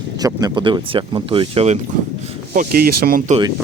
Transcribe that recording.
Щоб не подивитися, як монтують ялинку. Поки її ще монтують.